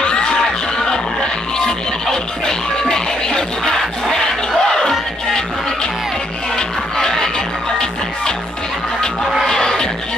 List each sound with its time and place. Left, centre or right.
0.0 s music: left
4.5 s crowd: centre
6.5 s music: centre
9.5 s music: centre